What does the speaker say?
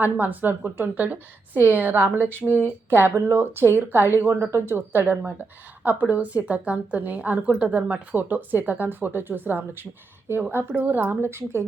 అని మనసులో అనుకుంటుంటాడు. రామలక్ష్మి క్యాబిన్లో చైర్ ఖాళీగా ఉండటం చూస్తాడనమాట. అప్పుడు సీతాకాంత్ని అనుకుంటుంది అనమాట ఫోటో, సీతాకాంత్ ఫోటో చూసి రామలక్ష్మి. అప్పుడు రామలక్ష్మికి ఏం